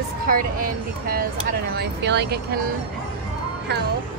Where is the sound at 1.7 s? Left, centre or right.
Right.